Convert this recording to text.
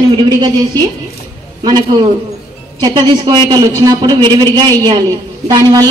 విడివిడిగా చేసి మనకు చెత్త తీసుకుపోయేటోళ్ళు వచ్చినప్పుడు విడివిడిగా వేయాలి. దానివల్ల.